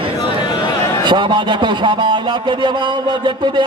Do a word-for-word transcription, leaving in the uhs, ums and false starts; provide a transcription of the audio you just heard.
शाबाश जट्टू शाबाश, इलाके दी आवाम जट्टू दे।